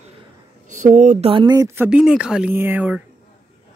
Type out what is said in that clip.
सो दाने सभी ने खा लिए हैं और।